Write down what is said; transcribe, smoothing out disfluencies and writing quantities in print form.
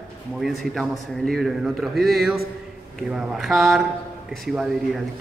Como bien citamos en el libro y en otros videos, que va a bajar, que se iba a adherir al